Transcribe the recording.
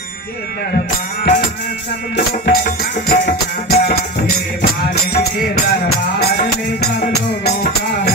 के दरबार में सब लोगों का है खाता। मेरे मालिक के दरबार में सब लोगों का।